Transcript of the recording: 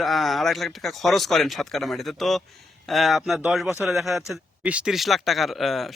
2.5 লাখ টাকা খরচ করেন 7 কাঠা মাটিতে, তো আপনার 10 বছরে দেখা যাচ্ছে 20-30 লাখ টাকার।